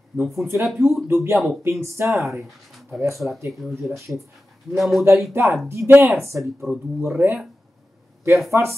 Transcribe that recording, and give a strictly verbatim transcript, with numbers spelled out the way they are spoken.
Non funziona più, dobbiamo pensare, attraverso la tecnologia e la scienza, una modalità diversa di produrre per far